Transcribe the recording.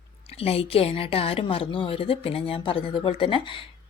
Like ചെയ്യാനായിട്ട് ആരും മറന്നു പോകരുത്. പിന്നെ ഞാൻ പറഞ്ഞതുപോലെ തന്നെ.